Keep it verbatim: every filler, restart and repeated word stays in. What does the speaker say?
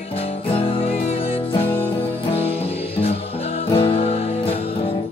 (no speech)